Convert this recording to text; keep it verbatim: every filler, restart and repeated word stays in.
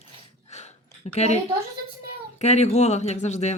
Керрі, Керрі теж зацінила? Керрі гола, як завжди.